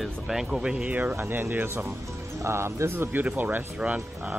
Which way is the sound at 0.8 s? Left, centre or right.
Right.